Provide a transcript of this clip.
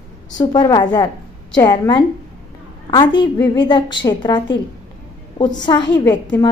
Supervisor, chairman आदी विविध क्षेत्रातील उत्साही व्यक्तिमत्व.